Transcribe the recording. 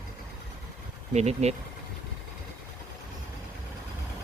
มีนิดๆ